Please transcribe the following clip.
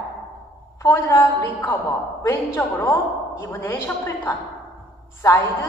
Forward rock recover 왼쪽으로 2분의 1 shuffle turn side.